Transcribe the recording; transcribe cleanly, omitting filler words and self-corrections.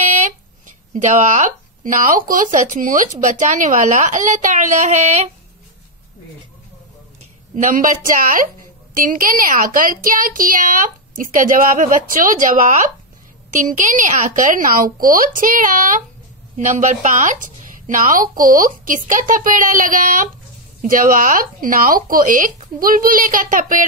है? जवाब, नाव को सचमुच बचाने वाला अल्लाह ताला है। नंबर 4, तिनके ने आकर क्या किया? इसका जवाब है बच्चों, जवाब, तिनके ने आकर नाव को छेड़ा। नंबर 5, नाव को किसका थपेड़ा लगा? जवाब, नाव को एक बुलबुले का थपेड़ा।